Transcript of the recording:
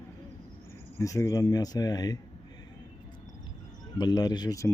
निसर्गरम्य असं आहे बल्लाळेश्वरचं.